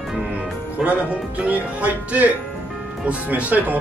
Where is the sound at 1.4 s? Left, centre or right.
Right.